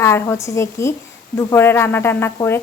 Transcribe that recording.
আর হচ্ছে যে কি দুপুরে রান্না টান্না করে।